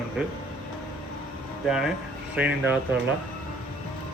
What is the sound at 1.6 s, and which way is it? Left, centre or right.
Speech, centre.